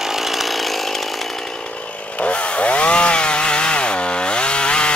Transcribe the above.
(no speech)